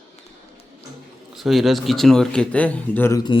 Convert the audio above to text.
So ఈరోజు kitchen work అయితే జరుగుతుంది.